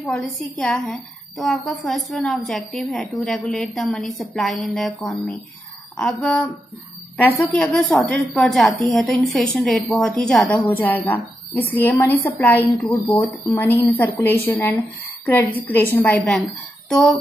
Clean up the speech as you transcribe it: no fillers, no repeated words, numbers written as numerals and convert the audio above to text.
Policy क्या है? तो आपका first one objective है to regulate the money supply in the economy. अब पैसों की अगर शॉर्टेज पड़ जाती है तो इन्फ्लेशन रेट बहुत ही ज़्यादा हो जाएगा, इसलिए money supply include both money in circulation and credit creation by bank. तो